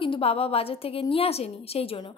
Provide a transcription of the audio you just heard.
কিন্তু বাবা বাজার থেকে নিয়ে আসেনি সেই জন্য।